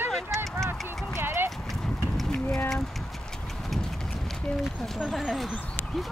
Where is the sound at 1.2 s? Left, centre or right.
Right.